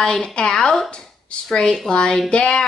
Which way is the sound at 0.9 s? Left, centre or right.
Left.